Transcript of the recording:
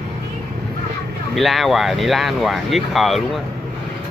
Bị la hoài, bị la anh hoài, ghét khờ luôn á.